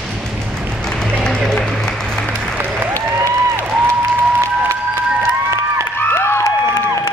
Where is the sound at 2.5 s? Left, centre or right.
Right.